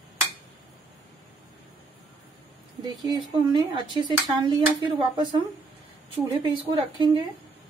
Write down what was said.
देखिए इसको हमने अच्छे से छान लिया। फिर वापस हम चूल्हे पे इसको रखेंगे।